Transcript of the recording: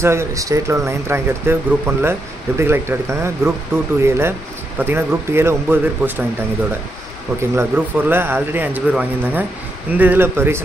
State level 9th rank எடுத்து group 1ல் deputy collector இருக்காங்க. குரூப் 2 2Aல பார்த்தீங்கன்னா குரூப் 2Aல 9 பேர் போஸ்ட் வாங்கிட்டாங்க இதோட. ஓகேங்களா? குரூப் 4ல் ஆல்ரெடி 5 பேர் வாங்கியிருந்தாங்க. இந்த இதில் இப்போ ரீசெண்ட்.